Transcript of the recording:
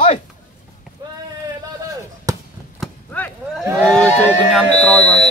អើចូលកញ្ញាំអ្នកក្រោយបាទ។